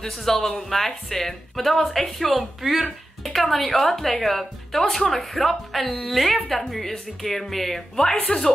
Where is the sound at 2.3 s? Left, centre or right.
Centre.